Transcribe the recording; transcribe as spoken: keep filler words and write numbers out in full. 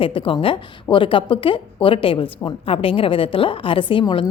சேர்த்துக்கோங்க. ஒரு கப்புக்கு ஒரு டேபிள் ஸ்பூன் அப்படிங்கிற விதத்தில் அரிசியும் உளுந்தும்.